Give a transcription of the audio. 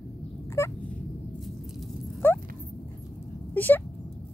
하나. 어? 으쌰.